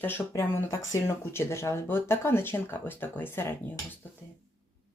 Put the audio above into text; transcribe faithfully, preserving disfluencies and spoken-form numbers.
Щоб прямо воно так сильно кучі держалось, бо от така начинка ось такої середньої густоти.